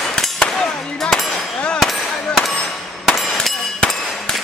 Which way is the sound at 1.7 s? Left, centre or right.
Centre.